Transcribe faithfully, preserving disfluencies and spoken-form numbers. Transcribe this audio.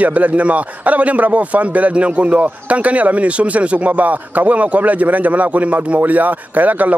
Bɛɛ lajɛlen ma adamaden bara bɔ fan bɛɛ lajɛlen kun dɔ kankani alamini somisɛnnin sokumaba ka bɔ yen ma kɔ bila jamana jamana ko ni ma dugumawaleya ka yɛlɛ ka.